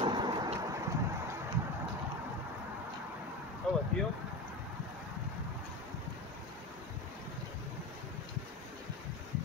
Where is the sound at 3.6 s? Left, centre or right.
Centre.